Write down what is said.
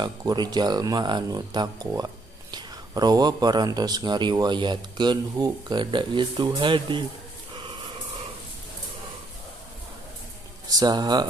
Sakur jalma anu takwa. Rawa parantos ngariwayatkeun hu kana itu hadis saha.